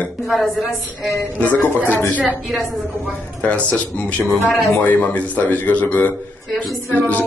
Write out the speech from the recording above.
Dwa razy, raz Na zakupach też byliśmy. I raz na zakupach. Teraz też musimy mojej mamie zostawić go, żeby To ja wszyscy mamą.